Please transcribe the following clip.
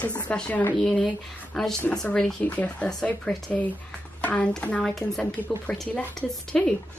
Especially when I'm at uni, and I just think that's a really cute gift. They're so pretty, and now I can send people pretty letters too.